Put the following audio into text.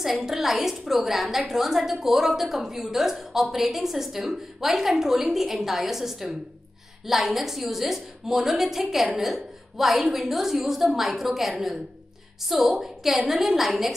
Centralized program that runs at the core of the computer's operating system while controlling the entire system. Linux uses monolithic kernel while Windows uses the microkernel. So, kernel in Linux